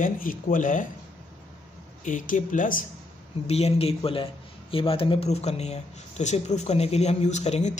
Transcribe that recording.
N equal है a k plus b n के equal है। ये बात हमें प्रूफ करनी है। तो इसे प्रूफ करने के लिए हम यूज़ करेंगे।